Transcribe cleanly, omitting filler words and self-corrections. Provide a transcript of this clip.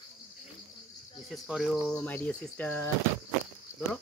This is for you, my dear sister. ধরো।